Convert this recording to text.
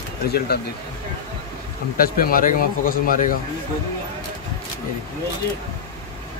Result आप देखिए, हम टच पे मारेगा, वहाँ फोकस पे मारेगा। ये देखिए।